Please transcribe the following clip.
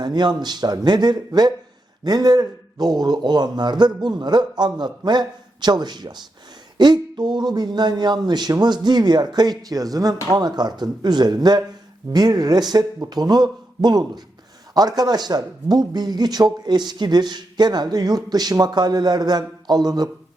Yanlışlar nedir ve neler doğru olanlardır, bunları anlatmaya çalışacağız. İlk doğru bilinen yanlışımız DVR kayıt cihazının anakartının üzerinde bir reset butonu bulunur. Arkadaşlar, bu bilgi çok eskidir. Genelde yurt dışı makalelerden alınıp